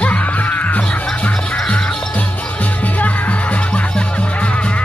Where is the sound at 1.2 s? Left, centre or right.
Left.